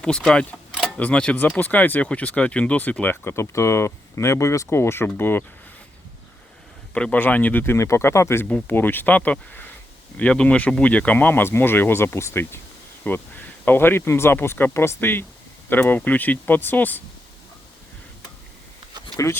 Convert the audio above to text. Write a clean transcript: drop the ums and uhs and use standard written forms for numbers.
Запускати. Значить, запускається, я хочу сказати, він досить легко. Тобто не обов'язково, щоб при бажанні дитини покататись був поруч тато. Я думаю, що будь-яка мама зможе його запустити. От. Алгоритм запуска простий. Треба включити подсос. Включити.